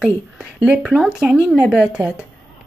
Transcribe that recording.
Les plantes يعني النباتات.